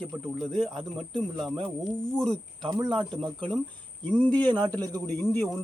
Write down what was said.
உள்ளது. அது மட்டும் இல்லாமல் ஒவ்வொரு தமிழ்நாட்டு மக்களும் இந்திய நாட்டில் இருக்கக்கூடிய இந்திய.